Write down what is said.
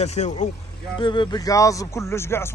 تاوعو بالغاز بكلش كاع.